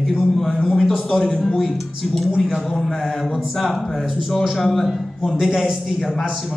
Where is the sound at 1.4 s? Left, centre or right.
Centre.